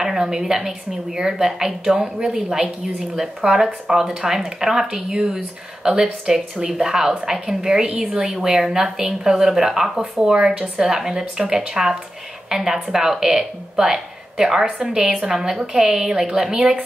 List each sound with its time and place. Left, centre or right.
0.0 s a woman's voice: centre